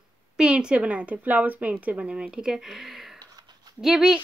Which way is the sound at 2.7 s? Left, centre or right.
Centre.